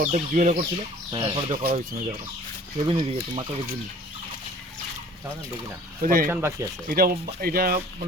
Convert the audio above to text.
অর্ধেক জুয়েলা করছিল, তারপরে তো করা হয়েছে না জায়গাটা। কেবিনের দিকে একটু মাথা দেখবেন। তাহলে দেখি না, কতখান বাকি আছে? এটা।